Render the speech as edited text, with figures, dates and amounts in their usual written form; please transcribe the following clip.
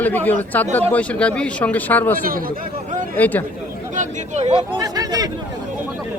বিক্রি হবে। 4 দাঁত বয়সের গাভী, সঙ্গে সার বাছুর কিন্তু এইটা।